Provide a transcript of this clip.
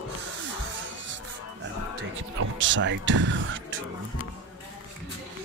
I will take it outside to you.